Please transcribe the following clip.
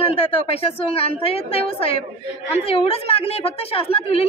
आणता येतं, पैशात सोंग आणता येत नाही हो साहेब. आमचं एवढंच मागणी आहे, फक्त शासनात विलीन.